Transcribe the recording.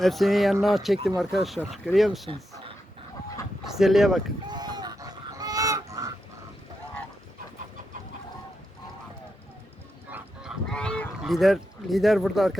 Hepsinin yanına çektim arkadaşlar. Görüyor musunuz? Güzelliğe bakın. Lider burada arkadaşlar.